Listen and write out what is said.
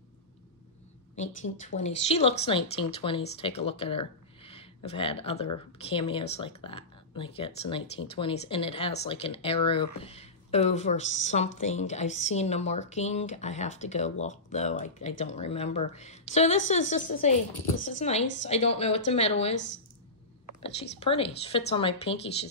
1920s. She looks 1920s. Take a look at her. I've had other cameos like that. Like it's 1920s, and it has like an arrow over something. I've seen the marking. I have to go look though. I don't remember. So this is nice. I don't know what the metal is, but she's pretty. She fits on my pinky. She's